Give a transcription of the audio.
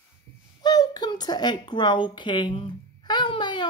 Welcome to Eggroll King. How may